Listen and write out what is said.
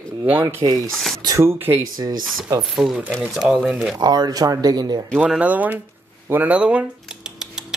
One case, two cases of food, and it's all in there. Already trying to dig in there. You want another one? You want another one?